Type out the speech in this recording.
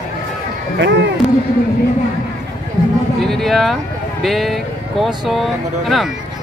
Ini dia B06.